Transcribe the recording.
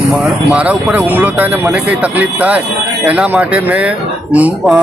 મારા ઉપર હુમલો થાય ને મને કંઈ તકલીફ થાય એના માટે મેં.